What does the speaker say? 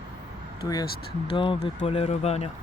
Tu jest do wypolerowania.